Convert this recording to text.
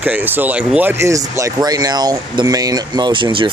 Okay, so like what is like right now the main motions you're